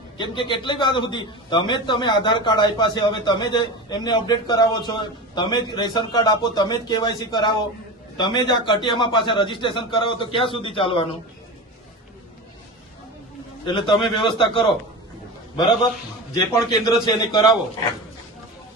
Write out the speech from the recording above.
કેમ કે કેટલી વાર સુધી તમે આધાર કાર્ડ આપ્યા છે, હવે તમે જ એમને અપડેટ કરાવો છો, તમે જ રેશન કાર્ડ આપો, તમે જ કેવાયસી કરાવો, તમે જ આ કટિયામાં પાછા રજીસ્ટ્રેશન કરાવો, તો ક્યાં સુધી ચાલવાનું? એટલે તમે વ્યવસ્થા કરો, બરાબર? જે પણ કેન્દ્ર છે એને કરાવો.